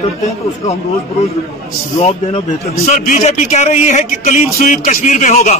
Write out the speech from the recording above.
करते हैं तो उसका हम रोज बरोज जवाब देना बेहतर नहीं। सर, बीजेपी कह रही है कि क्लीन स्वीप कश्मीर में होगा।